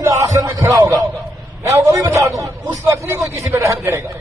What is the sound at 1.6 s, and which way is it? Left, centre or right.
A man's voice, right.